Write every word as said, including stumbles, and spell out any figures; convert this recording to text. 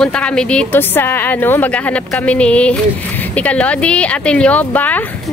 Punta kami dito sa ano, maghahanap kami ni ni Kalodi, Ate Lioba.